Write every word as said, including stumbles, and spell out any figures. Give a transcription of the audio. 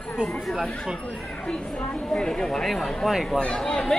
我不是来说，这个就玩一玩，逛一逛了。